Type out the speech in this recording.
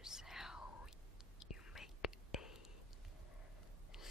How you make a.